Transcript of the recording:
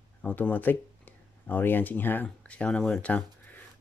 Automatic Orient chính hãng, sale 50%.